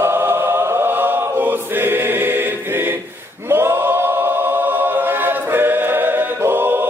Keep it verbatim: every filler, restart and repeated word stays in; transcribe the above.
Pustiti, more.